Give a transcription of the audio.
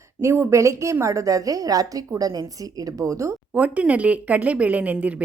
ನೀವು ಬೆಳಗ್ಗೆ ಮಾಡೋದಾದರೆ ರಾತ್ರಿ ಕೂಡ ನೆನೆಸಿ ಇಡ್ಬೋದು. ಒಟ್ಟಿನಲ್ಲಿ ಕಡಲೆಬೇಳೆ ನೆಂದಿರಬೇಕು.